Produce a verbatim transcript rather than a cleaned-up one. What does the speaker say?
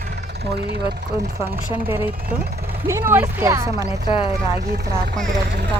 ಹೋಗಿ ಇವತ್ತು ಒಂದು ಫಂಕ್ಷನ್ ಬೇರೆ ಇತ್ತು. ಕೆಲಸ ಮನೆ ಹತ್ರ ರಾಗಿ ಈ ಥರ ಹಾಕೊಂಡಿರೋದ್ರಿಂದ.